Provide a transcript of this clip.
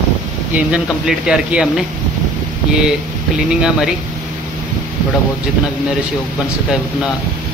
ये engine complete तैयार किया हमने, ये क्लीनिंग है हमारी, थोड़ा बहुत जितना भी मेरे से बन सका है उतना।